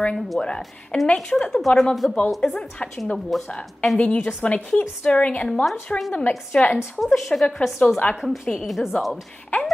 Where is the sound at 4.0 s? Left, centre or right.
Left.